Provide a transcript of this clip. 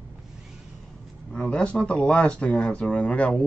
Now, that's not the last thing I have to random. I got